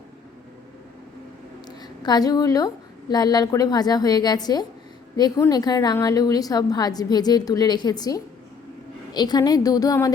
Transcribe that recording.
কাজুগুলো লাল লাল করে ভাজা হয়ে গেছে। দেখুন, এখানে রাঙালুগুলি সব ভেজে তুলে রেখেছি। এখানে দুধও আমাদের।